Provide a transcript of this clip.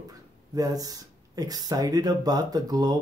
That's excited about the